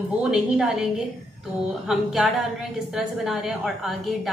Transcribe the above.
वो नहीं डालेंगे। तो हम क्या डाल रहे हैं, किस तरह से बना रहे हैं और आगे।